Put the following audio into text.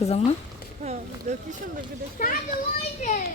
যাও না। কি সুন্দর।